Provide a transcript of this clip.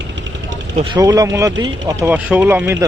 তো শৌলা মুলাদি অথবা শৌলা।